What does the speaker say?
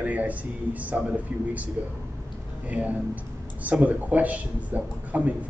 NAIC summit a few weeks ago, and some of the questions that were coming